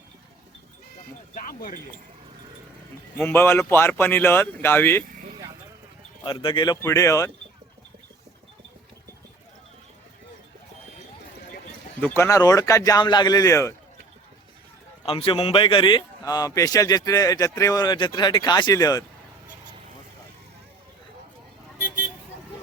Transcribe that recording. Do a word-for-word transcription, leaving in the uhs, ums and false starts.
मुंबईवालं पार पण इलं गावी, अर्ध गेलं पुढे आहोत. दुकाना रोड का जाम लागलेली आहे. आमचे मुंबईकरी स्पेशल जत्रे जत्रेवर जत्रेसाठी खास इले आहोत.